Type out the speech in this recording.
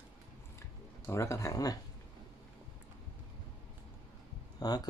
Còn rất là thẳng nè. Đó.